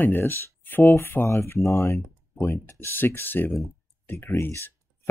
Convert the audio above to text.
Minus 459.67 degrees.